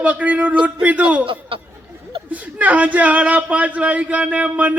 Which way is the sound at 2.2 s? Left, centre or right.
Right.